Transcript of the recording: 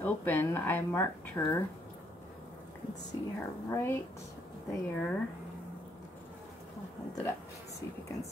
Open, I marked her. You can see her right there. I'll hold it up, see if you can